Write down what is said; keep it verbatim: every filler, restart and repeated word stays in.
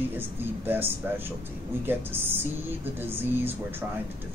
Is the best specialty. We get to see the disease we're trying to